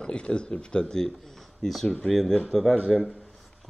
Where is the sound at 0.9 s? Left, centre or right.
Centre.